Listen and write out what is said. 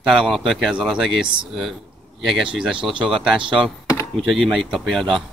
Tele van a tök ezzel az egész jegesvizes locsolgatással, úgyhogy íme itt a példa.